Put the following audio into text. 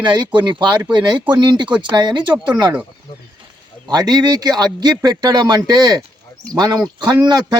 కొన్ని పారిపోయినాయి, కొన్ని ఇంటికి వచ్చినాయి అని చెప్తున్నాడు. అడవికి అగ్గి పెట్టడం అంటే మనం కన్న.